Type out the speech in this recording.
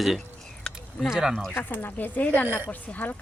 ভেজে রান্না হয়েছে। কাঁচা না, ভেজেই রান্না করছি হালকা।